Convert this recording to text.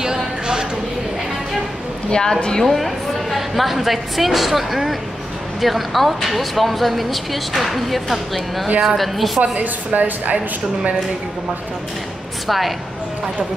Stunden. Ja, die Jungs machen seit 10 Stunden deren Autos. Warum sollen wir nicht 4 Stunden hier verbringen? Ne? Ja, wovon ich vielleicht eine Stunde meine Nägel gemacht habe. Ja, 2. Alter,